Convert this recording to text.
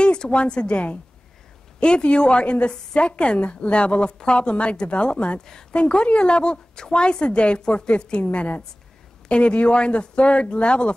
Least once a day. If you are in the second level of problematic development, then go to your level twice a day for 15 minutes. And if you are in the third level of